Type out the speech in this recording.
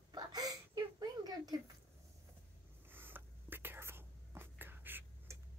Your fingertip. Be careful. Oh gosh.